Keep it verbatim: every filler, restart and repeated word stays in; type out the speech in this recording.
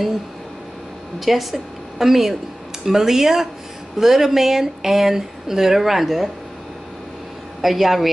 Jessica, I mean, Malia, Little Man, and Little Rhonda. Are y'all ready?